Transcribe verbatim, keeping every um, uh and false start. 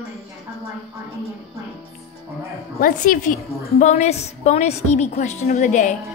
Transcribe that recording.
Let's see if you bonus bonus E B question of the day.